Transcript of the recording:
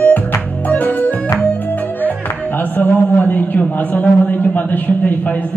Assalomu alaykum, assalomu alaykum. Mana shunday fayzli.